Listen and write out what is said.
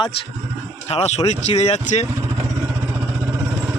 সারা শরীর চিড়ে যাচ্ছে।